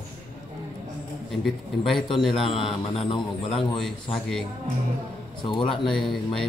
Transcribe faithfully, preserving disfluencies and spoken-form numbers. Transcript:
Imbit imbahiton nila nga mananom og balanghoy, saging. So wala na may.